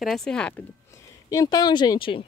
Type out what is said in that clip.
Cresce rápido. Então, gente,